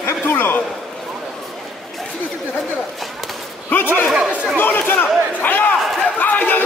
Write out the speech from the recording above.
배부터 올라와. 그렇지. 또 올렸잖아. 아야! 아,